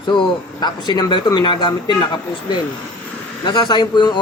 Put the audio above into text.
So, tapos si number 2, minagamit din, nakapost din. Nasasayang po yung